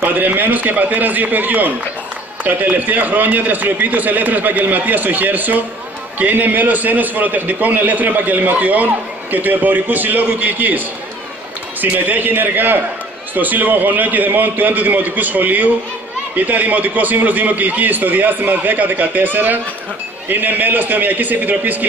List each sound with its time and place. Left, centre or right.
0.0 s a man's voice: right
11.8 s a man's voice: right